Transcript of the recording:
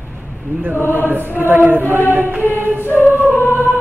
ಹಿಂದೆ ಕಿತ್ತಾಕಿದ್ರು ನೋಡಿ.